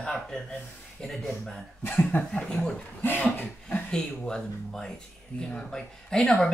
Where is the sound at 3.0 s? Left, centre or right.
Left.